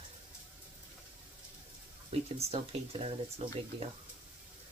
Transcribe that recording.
We can still paint it on. It's no big deal.